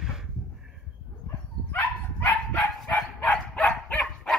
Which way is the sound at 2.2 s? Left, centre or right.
Left.